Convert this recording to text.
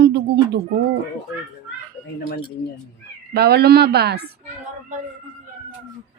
Dugong-dugo. Okay lang. Sanay naman din yan eh. Bawal lumabas. Normal lang yan.